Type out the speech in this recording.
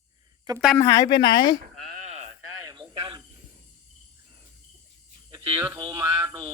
กัปตันหายไปไหน เออใช่เหมือนกัน FC ก็โทรมาดู